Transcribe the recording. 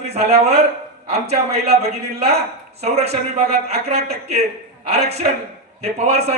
झाल्यावर आमच्या महिला भगिनींना संरक्षण विभागात 11% आरक्षण हे पवार साहेब.